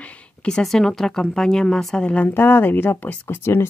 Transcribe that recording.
Quizás en otra campaña más adelantada debido a pues cuestiones.